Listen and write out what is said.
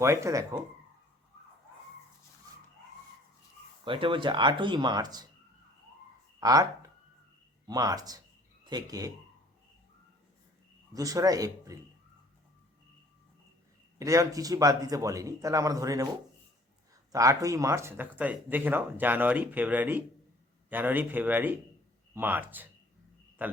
কয়েকটা দেখো, কয়েকটা বলছে 8ই মার্চ, 8 মার্চ থেকে 2রা এপ্রিল। এটা যখন কিছুই বাদ দিতে বলেনি, তাহলে আমরা ধরে নেব। তো 8ই মার্চ দেখো, তাই দেখে নাও, জানুয়ারি, ফেব্রুয়ারি, জানুয়ারি, ফেব্রুয়ারি, মার্চ। তাহলে।